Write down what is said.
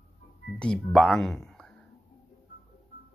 Diván.